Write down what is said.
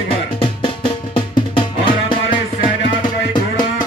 पर। और हमारे शहजाद भाई घोड़ा।